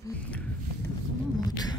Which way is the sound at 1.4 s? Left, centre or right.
Centre.